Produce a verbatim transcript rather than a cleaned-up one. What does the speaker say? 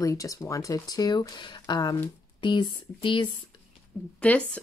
Just wanted to. Um, these, these, this